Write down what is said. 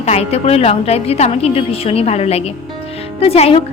গাড়িতে করে long drive যেতে আমার কিন্তু ভীষণই ভালো লাগে। তো যাই হোক,